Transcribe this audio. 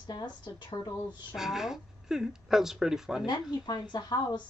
Nest, a turtle's shell. That was pretty funny. And then he finds a house.